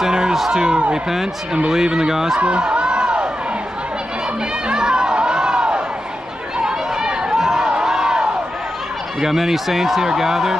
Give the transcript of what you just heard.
Sinners to repent and believe in the gospel. We got many saints here gathered.